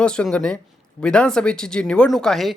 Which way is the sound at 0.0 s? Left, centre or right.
Centre.